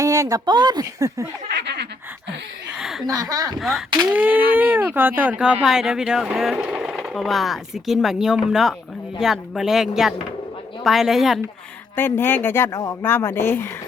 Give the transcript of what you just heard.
แห้งกับป้น หน้าห้างเนาะ อิ๊วขอโทษขออภัยนะพี่น้องเด้อเพราะว่าสิกินหมักยมเนาะยันบ่แรงยัน ไปแล้วยันเต้นแห้งกับยันออกน้ำมาเด้